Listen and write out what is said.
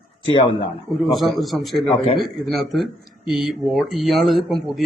ചെയ്യാവുന്നതാണ്. ഒരു സംശയം, ഇതിനകത്ത് ഇയാള് ഇപ്പം പുതിയ